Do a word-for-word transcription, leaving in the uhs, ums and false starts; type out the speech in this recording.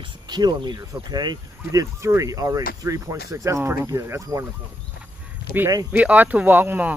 Kilometers, okay? You did three already, three point six. That's pretty good. That's wonderful. Okay? We We ought to walk more.